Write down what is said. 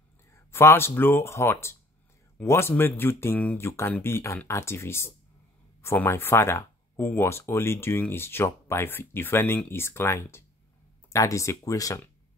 Falz Blow Hot. What made you think you can be an activist for my father, who was only doing his job by defending his client? That is a question.